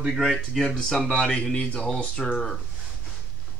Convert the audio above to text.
Be great to give to somebody who needs a holster.